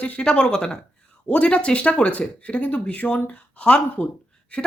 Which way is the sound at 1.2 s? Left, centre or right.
Left.